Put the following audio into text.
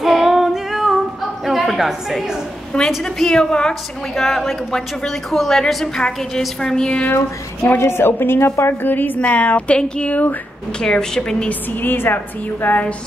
Whole new. Oh, for God's sakes. We went to the P.O. box and we got like a bunch of really cool letters and packages from you. And we're just opening up our goodies now. Thank you. In care of shipping these CDs out to you guys.